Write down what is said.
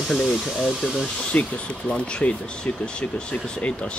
8 8 6 from trade 6 6 6 8.